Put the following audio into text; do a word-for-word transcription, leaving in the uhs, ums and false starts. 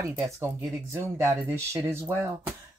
That's gonna get exhumed out of this shit as well.